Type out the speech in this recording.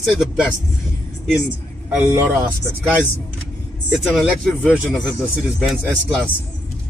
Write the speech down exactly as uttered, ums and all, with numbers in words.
Say the best in a lot of aspects. Guys, it's an electric version of a Mercedes-Benz S-Class.